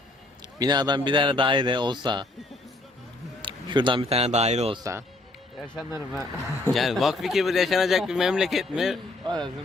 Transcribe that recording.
Binadan bir tane daire olsa. Şuradan bir tane daire olsa. Yaşanırım ha. Yani Vakfıkebir yaşanacak bir memleket mi? Orası.